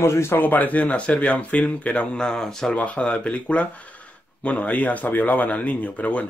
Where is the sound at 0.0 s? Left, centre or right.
Left.